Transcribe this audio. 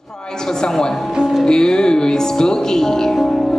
Prize for someone. Ooh, it's spooky.